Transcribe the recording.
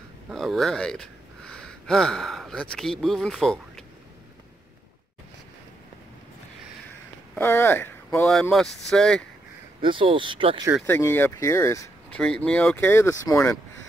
All right. Let's keep moving forward. All right. Well, I must say, this little structure thingy up here is treating me okay this morning.